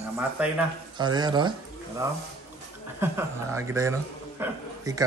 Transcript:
Namatay na. Are, are. Hello? Ah, gida no. Ika.